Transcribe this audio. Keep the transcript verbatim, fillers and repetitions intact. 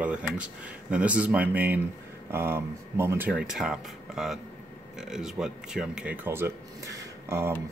Other things. And then this is my main um, momentary tap, uh, is what Q M K calls it. Um,